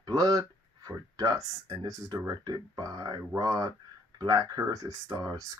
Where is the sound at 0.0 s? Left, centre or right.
Right.